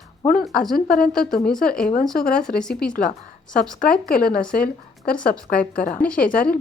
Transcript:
म्हणून अजूनपर्यंत तुम्ही जर एवन सुग्रास रेसिपीजला सबस्क्राईब केलं नसेल तर सबस्क्राईब करा आणि शेजारील.